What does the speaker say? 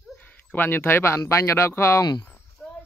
Các bạn nhìn thấy bạn Banh ở đâu không?